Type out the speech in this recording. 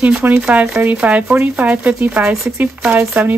25, 35, 45, 55, 65, 75,